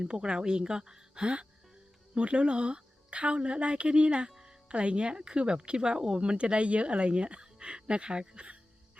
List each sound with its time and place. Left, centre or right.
0.0 s a woman's voice: centre
4.3 s music: centre
4.7 s speech: right